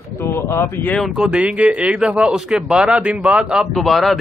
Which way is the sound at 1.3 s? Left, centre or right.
Centre.